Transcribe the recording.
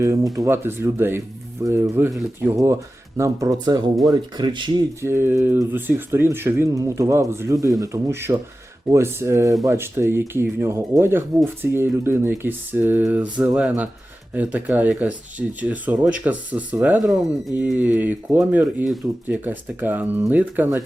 Мутувати з людей. Вигляд його нам про це говорить, кричить з усіх сторін, що він мутував з людини, тому що ось бачите, який в нього одяг був цієї людини, якась зелена така якась сорочка з сведром і комір, і тут якась така нитка на